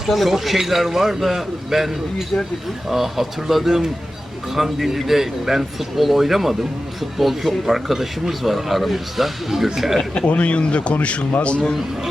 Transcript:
Çok şeyler var da ben hatırladığım Kandilli'de ben futbol oynamadım. Futbolcu arkadaşımız var aramızda, Göker. Onun yanında konuşulmaz. Onun